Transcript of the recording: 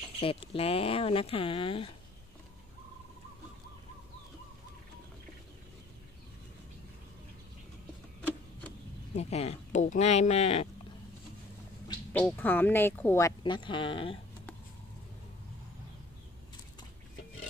เสร็จแล้วนะคะ นี่ค่ะปลูกง่ายมาก ปลูกหอมในขวดนะคะ